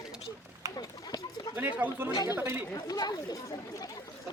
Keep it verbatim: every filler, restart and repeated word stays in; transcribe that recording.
गणेश राहुल सोनवणे, इयत्ता पहिली.